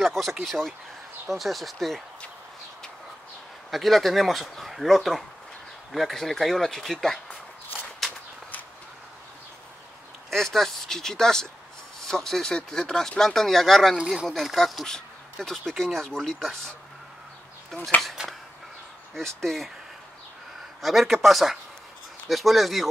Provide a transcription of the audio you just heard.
La cosa que hice hoy. Entonces, aquí la tenemos, el otro, la que se le cayó la chichita. Estas chichitas se trasplantan y agarran mismo en el cactus, estas pequeñas bolitas. Entonces, a ver qué pasa. Después les digo.